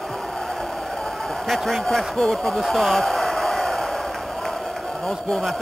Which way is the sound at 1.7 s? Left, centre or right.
Centre.